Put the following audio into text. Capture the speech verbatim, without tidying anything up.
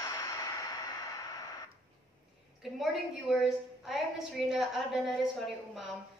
Good morning, viewers. I am Nisrina Ardhanariswari Umam.